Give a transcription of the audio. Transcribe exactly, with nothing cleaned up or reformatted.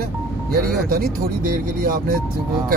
यार ये होता नहीं थोड़ी देर के लिए आपने वो।